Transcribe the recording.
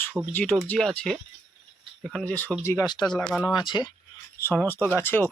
সবজি টবজি আছে, এখানে যে সবজি গাছ টাছ লাগানো আছে সমস্ত গাছে।